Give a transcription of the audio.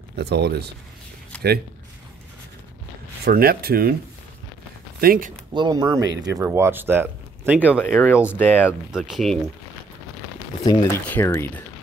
That's all it is. Okay? For Neptune, think Little Mermaid, if you ever watched that. Think of Ariel's dad, the king, the thing that he carried.